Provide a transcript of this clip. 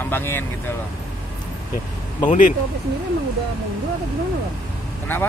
Kembangin gitu loh. Oke. Bang Udin. Sendiri emang udah mundur atau gimana, Bang? Kenapa?